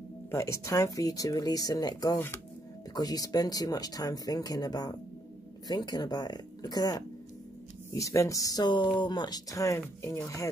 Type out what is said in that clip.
But it's time for you to release and let go, because you spend too much time thinking about it. Look at that. You spend so much time in your head.